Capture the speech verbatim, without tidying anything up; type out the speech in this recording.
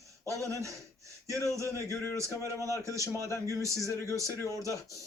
Alanın yarıldığını görüyoruz. Kameraman arkadaşım Adem Gümüş sizlere gösteriyor orada.